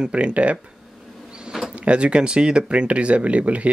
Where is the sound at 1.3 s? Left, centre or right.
Centre.